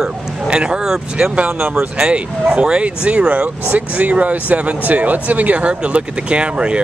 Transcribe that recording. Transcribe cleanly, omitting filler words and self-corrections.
And Herb's impound number is A480-6072. Let's see if we can get Herb to look at the camera here.